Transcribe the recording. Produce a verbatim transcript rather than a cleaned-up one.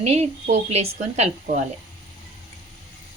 పోపులు వేసుకొని కలుపుకోవాలి.